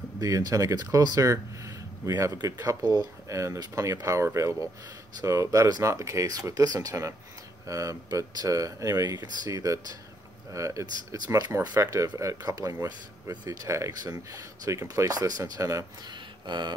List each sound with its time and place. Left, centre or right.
0.2 s speech: right
14.1 s speech: right
14.7 s speech: right
16.4 s speech: right